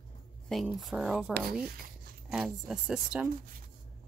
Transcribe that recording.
thing for over a week as a system.